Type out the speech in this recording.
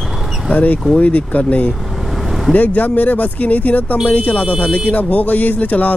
अरे कोई दिक्कत नहीं, देख जब मेरे बस की नहीं थी ना तब मैं नहीं चलाता था, लेकिन अब हो गई है इसलिए चला।